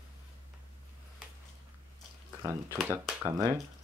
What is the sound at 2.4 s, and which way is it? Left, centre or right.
Speech, centre.